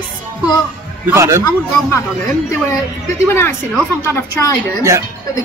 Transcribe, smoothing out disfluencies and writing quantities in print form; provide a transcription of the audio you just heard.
But We've had them. I wouldn't go mad on them. They were nice enough. I'm glad I've tried them. Yeah. But they're